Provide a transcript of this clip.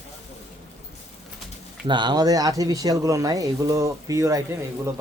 না, আমাদের আর্টিফিশিয়ালগুলো নাই, এগুলো পিওর আইটেম, এগুলো।